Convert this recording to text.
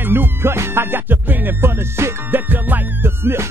New cut, I got you fiending for the shit that you like to sniff.